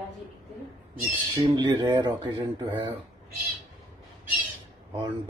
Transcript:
Extremely rare occasion to have hornbill.